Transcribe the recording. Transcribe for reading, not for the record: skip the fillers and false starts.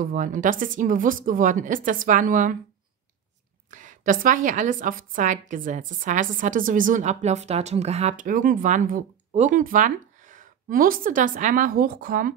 Geworden. Und dass es ihm bewusst geworden ist, das war hier alles auf Zeit gesetzt. Das heißt, es hatte sowieso ein Ablaufdatum gehabt. Irgendwann musste das einmal hochkommen.